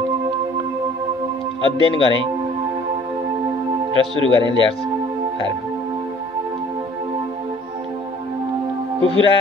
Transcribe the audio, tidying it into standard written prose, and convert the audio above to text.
अध्ययन गरेँ र सुरु गरेँ लेयर्स फार्मिङ। कुखुरा।